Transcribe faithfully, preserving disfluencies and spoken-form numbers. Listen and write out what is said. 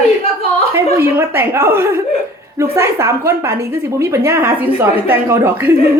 หญิงมาขอ ให้ผู้หญิงมาแต่งเอา ลูกไส้สามคนป่านนี้คือสิบ่มีปัญญาหาสินสอดไปแต่งเขาดอก